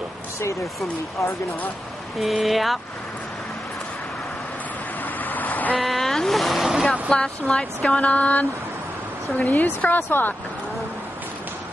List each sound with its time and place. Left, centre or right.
2.1 s speech: centre
5.2 s vehicle: left
5.8 s a sound: centre
6.9 s speech: centre; by 10.3 s left